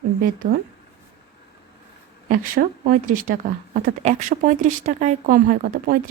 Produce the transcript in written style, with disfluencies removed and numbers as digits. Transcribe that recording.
বেতন 135 টাকা, অর্থাৎ 135 টাকায় কম হয় কত? 35।